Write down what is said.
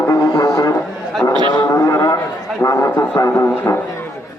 নাম হচ্ছে সাইদুল শেখ।